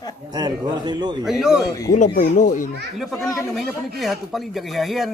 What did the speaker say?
Ai lo'i. Ai lo'i. Kula pa i lo'i. Ilo pakani kan mahina paniki hatu paling jaga hea-hea.